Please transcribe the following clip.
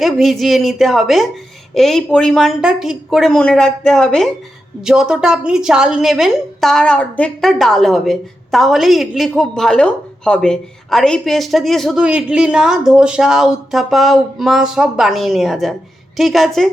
ভিজিয়ে নিতে হবে। এই পরিমাণটা ঠিক করে মনে রাখতে হবে। যতটা আপনি চাল নেবেন তার অর্ধেকটা ডাল হবে, তাহলেই ইডলি খুব ভালো হবে। আর এই পেস্টটা দিয়ে শুধু ইডলি না, ধোসা, উত্থাপা, উপমা সব বানিয়ে নেওয়া যায়। ঠিক আছে।